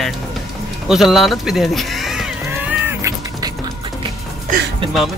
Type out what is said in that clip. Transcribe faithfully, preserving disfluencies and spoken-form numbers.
उस लानत भी दे दी। मेरे मामे।